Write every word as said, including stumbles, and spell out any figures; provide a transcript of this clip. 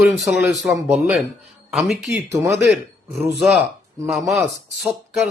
করিম সাল্লাল্লাহু আলাইহি ইসলাম বললেন, আমি কি তোমাদের রোজা, নামাজ, সৎকার।